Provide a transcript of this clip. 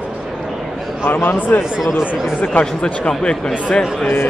Parmağınızı sola doğru sürüklediğinizde karşınıza çıkan bu ekran ise